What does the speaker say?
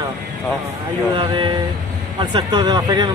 Ayuda al sector de la feria.